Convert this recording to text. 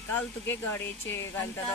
काल तुगे गाडयेचे घालता.